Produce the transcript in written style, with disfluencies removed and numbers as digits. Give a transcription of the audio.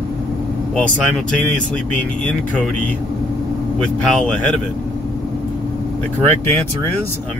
while simultaneously being in Kodi with Powell ahead of it? The correct answer is I'm